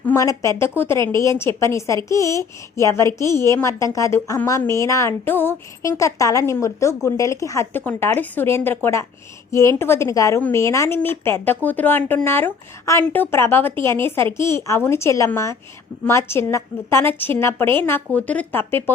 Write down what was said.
మన పెద్ద కూతురండి అని చెప్పనేసరికి ఎవరికి ఏం అర్థం కాదు. అమ్మ మీనా అంటూ ఇంకా తల నిమురుతూ గుండెలకి హత్తుకుంటాడు సురేంద్ర కూడా. ఏంటి వదిన గారు మీనాని మీ పెద్ద కూతురు అంటున్నారు అంటూ ప్రభావతి అనేసరికి, అవును చెల్లమ్మ, తన చిన్నప్పుడే నా కూతురు.